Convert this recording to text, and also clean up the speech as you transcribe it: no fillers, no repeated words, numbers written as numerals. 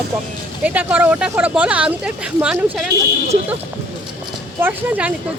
এটা করো ওটা করো বলো, আমি তো একটা মানুষ, আর আমি কিছু তো পড়াশোনা জানি তো।